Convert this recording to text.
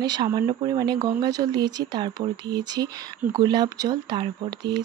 সামান্য পরিমাণে গঙ্গা জল দিয়েছি, তারপর দিয়েছি গোলাপ জল, তারপর দিয়েছি।